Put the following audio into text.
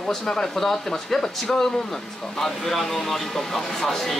鹿児島カレーこだわってましたけど、やっぱ違うもんなんですか？油の乗りとかサシ。